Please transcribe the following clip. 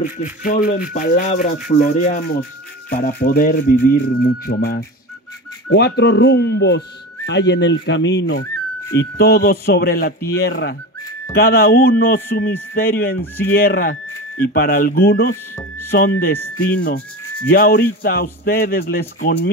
Porque solo en palabras floreamos para poder vivir mucho más. Cuatro rumbos hay en el camino y todos sobre la tierra. Cada uno su misterio encierra y para algunos son destino. Y ahorita a ustedes les conmino.